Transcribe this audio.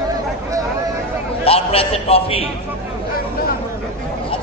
তারপরে আছে ট্রফি।